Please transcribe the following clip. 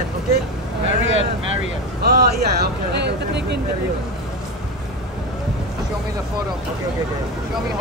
Oke. Marriott, Marriott. Oh iya, oke. Ketikin, ketikin. Show me the photo. Oke. Show me.